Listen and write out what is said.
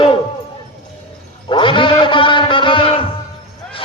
Vinay Kumar and brothers.